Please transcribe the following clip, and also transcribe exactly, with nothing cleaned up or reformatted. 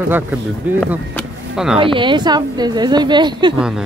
Zacca bibino. Oi, xong để dễ rơi về.